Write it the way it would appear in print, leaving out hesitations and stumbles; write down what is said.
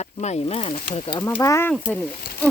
ไม้มาแล้วข่อยก็เอามาวางใส่นี่